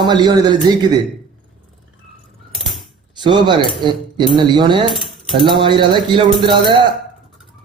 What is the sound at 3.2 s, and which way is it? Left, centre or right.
Speech, centre.